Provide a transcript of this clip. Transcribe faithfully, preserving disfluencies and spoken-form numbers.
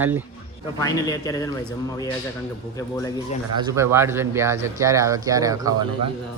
તો ફાઇનલી અત્યારે છે ને ભાઈ જમવા આવ્યા છે, કારણ કે ભૂખે બહુ લાગી છે અને રાજુભાઈ વાટ જોઈને બે છે, ક્યારે આવે ક્યારે આવે ખાવાનું કા.